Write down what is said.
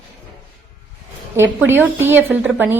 எப்படியோ டீயை ஃபில்டர் பண்ணி.